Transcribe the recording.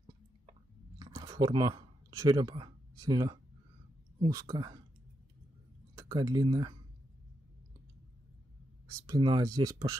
Форма черепа сильно узкая, такая длинная. Спина здесь.